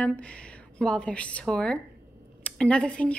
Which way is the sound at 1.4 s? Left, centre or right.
Centre.